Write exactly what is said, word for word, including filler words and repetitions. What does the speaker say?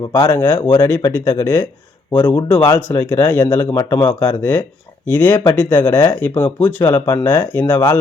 இப்போ பாருங்கள், ஒரு அடி பட்டித்தகடு ஒரு உட்டு வால்ஸில் வைக்கிறேன், எந்த அளவுக்கு மட்டமாக உட்காருது. இதே பட்டித்தகடை இப்போ பூச்சி வேலை பண்ண இந்த வால்.